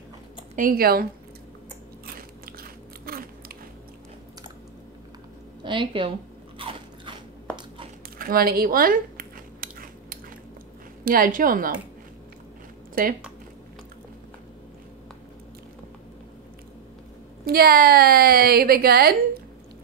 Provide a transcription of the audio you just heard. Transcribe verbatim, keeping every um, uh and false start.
Thank you. Thank you. You wanna eat one? Yeah, I chew them though. See? Yay! They good?